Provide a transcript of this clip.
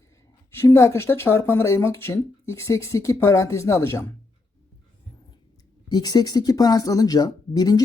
Şimdi arkadaşlar çarpanları ayırmak için x eksi 2 parantezini alacağım. X eksi 2 parantez alınca birinci